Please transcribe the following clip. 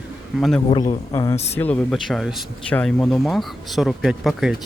У мене горло сіло, вибачаюсь. Чай Мономах 45 пакетів.